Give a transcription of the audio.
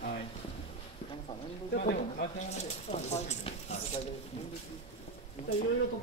はい。いろいろと。